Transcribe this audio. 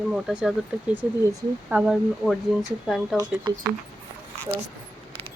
মোটা চাদরটা কেচে দিয়েছি, আবার ওর জিন্সের প্যান্টটাও কেচেছি। তো।